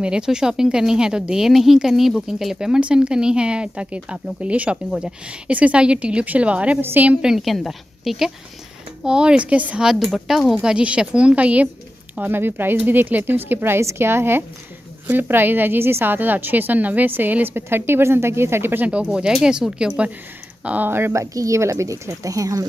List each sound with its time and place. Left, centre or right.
0.0 s speech: centre
6.8 s a woman's voice: right
7.1 s speech: centre
7.4 s a woman's voice: centre
9.0 s speech: centre
9.8 s speech: centre
12.2 s a woman's voice: right
18.9 s speech: centre
20.6 s speech: right
20.9 s a woman's voice: right
21.2 s speech: right